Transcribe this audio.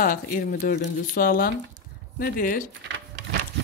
24-cü suala. Nə deyir?